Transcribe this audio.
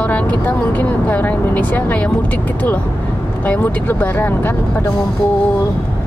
Orang kita mungkin kayak orang Indonesia kayak mudik gitu loh, kayak mudik lebaran kan pada ngumpul.